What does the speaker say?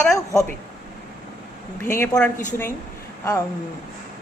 হবে, ভেঙে পড়ার কিছু নেই।